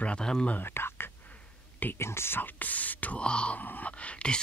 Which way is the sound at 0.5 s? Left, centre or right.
Left.